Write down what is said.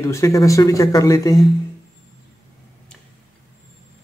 दूसरे कैपेसिटर भी चेक कर लेते हैं।